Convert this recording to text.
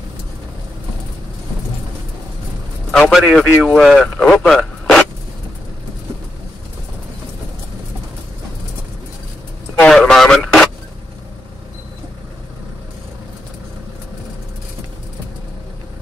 How many of you are up there? 4 at the moment.